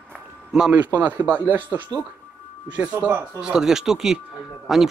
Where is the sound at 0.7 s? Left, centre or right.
Right.